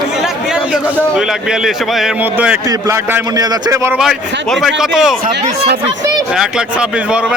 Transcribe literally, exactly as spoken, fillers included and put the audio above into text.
দুই লাখ বিয়াল্লিশ। এর মধ্যে একটি ব্ল্যাক ডায়মন্ড নিয়ে যাচ্ছে বড় ভাই। বড় ভাই কত? ছাব্বিশ, ছাব্বিশ। এক লাখ ছাব্বিশ বড় ভাই।